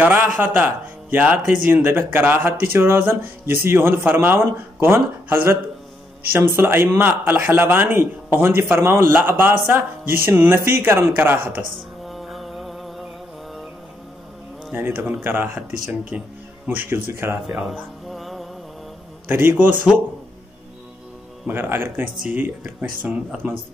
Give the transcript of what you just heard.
کراہتا، یاد تھٲیزِ، یِم دَپٮ۪کھ کراہت تہِ چھِ روزان، یُس یِہُنٛد فرماوُن، کُہُنٛد؟ حضرت شمس الائمہ الحلوانی، اُہُنٛد یہِ فرماوُن لا بأس، یہِ چھِ نفی کران کراہتس۔ یعنی دپان کراہت تہِ چھنہٕ کینٛہہ، مُشکِل چھُ خلاف اولیٰ۔ طریٖقہٕ اوس ہُہ، مگر اگر کٲنٛسہِ ژیہی، اگر کٲنٛسہِ سُنٛد اتھ منٛز۔